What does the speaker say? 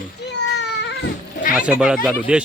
આ છે બળદ ગાડું દેશ.